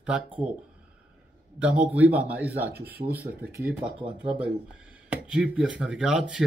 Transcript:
Tako da mogu i vama izaći u susret, ekipa, ako vam trebaju GPS navigacije.